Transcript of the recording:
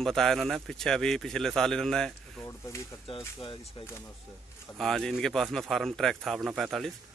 बताया इन्होंने पीछे अभी पिछले साल इन्होंने रोड पे भी खर्चा इसका ही करना उससे। हाँ जी, इनके पास में फार्म ट्रैक था अपना 45।